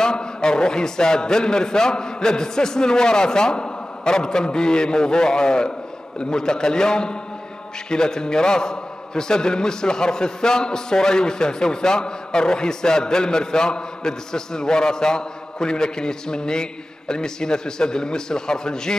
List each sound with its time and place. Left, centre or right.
0.0 s a man's voice: centre